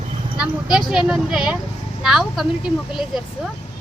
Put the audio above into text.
ನಮ್ಮ ಉದ್ದೇಶ ಏನು ಅಂದರೆ, ನಾವು ಕಮ್ಯುನಿಟಿ ಮೊಬಿಲೈಸರ್ಸು.